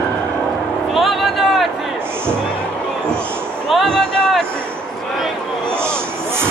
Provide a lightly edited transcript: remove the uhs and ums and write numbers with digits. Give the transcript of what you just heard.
Слава нації! Слава нації!